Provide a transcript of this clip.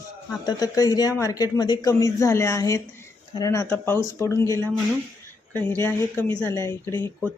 आता तर कैऱ्या मार्केटमध्ये कमीच झाल्या आहेत, कारण आता पाऊस पडून गेला म्हणून कैऱ्या हे कमी झाल्या आहे. इकडे हे.